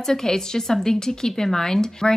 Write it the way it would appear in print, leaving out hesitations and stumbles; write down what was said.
It's okay, it's just something to keep in mind. We're